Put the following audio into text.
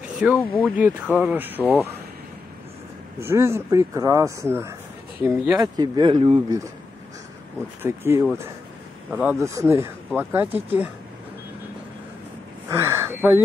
Все будет хорошо. Жизнь прекрасна. Семья тебя любит. Вот такие вот радостные плакатики.